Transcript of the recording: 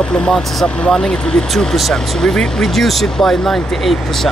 Couple of months it's up and running, it will be 2%. So we reduce it by 98%.